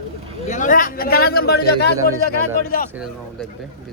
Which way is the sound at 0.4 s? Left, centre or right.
Left.